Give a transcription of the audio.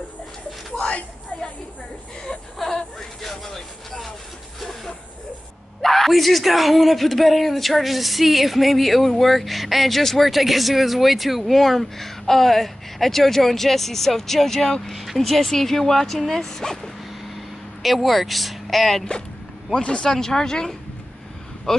What? I got you first. We just got home and I put the battery in the charger to see if maybe it would work, and it just worked. I guess it was way too warm at JoJo and Jesse. So JoJo and Jesse, if you're watching this, it works. And once it's done charging, I'll